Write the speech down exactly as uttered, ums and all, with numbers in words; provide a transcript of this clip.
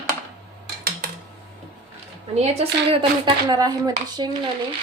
आणि याच्या संगे आता मी टाकणार आहे मध्ये शेंगदाणे.